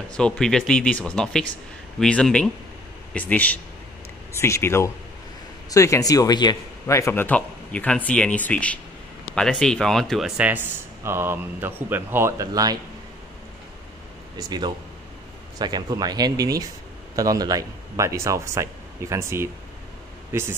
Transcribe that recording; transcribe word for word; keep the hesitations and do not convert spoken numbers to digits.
So previously this was not fixed. Reason being is this switch below. So you can see over here, right from the top, you can't see any switch. But let's say if I want to access um, the hood and hot, the light is below. So I can put my hand beneath, turn on the light, but it's out of sight. You can't see it. This is